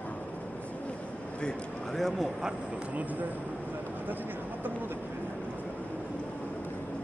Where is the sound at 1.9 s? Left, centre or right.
Centre.